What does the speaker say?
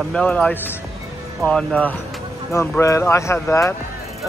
Melon ice on melon bread. I had that.